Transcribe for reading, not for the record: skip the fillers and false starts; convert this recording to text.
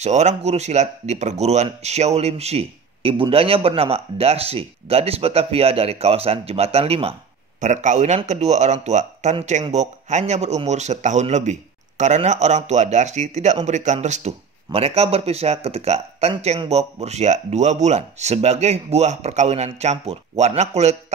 Seorang guru silat di perguruan Shaolin Shi. Ibundanya bernama Darcy, gadis Batavia dari kawasan Jembatan 5. Perkawinan kedua orang tua Tan Cheng Bock hanya berumur setahun lebih karena orang tua Darcy tidak memberikan restu. Mereka berpisah ketika Tan Cheng Bock berusia 2 bulan. Sebagai buah perkawinan campur, warna kulit